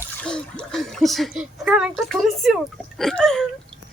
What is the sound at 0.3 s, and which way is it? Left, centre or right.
A woman's voice, centre.